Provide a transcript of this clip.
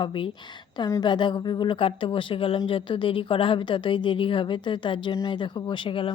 হবেই। তো আমি বাঁধাকপিগুলো কাটতে বসে গেলাম, যত দেরি করা হবে ততই দেরি হবে, তো তার জন্য এই দেখো বসে গেলাম।